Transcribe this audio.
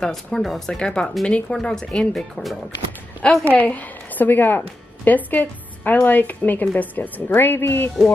Those corn dogs. Like, I bought mini corn dogs and big corn dogs. Okay, so we got biscuits. I like making biscuits and gravy, or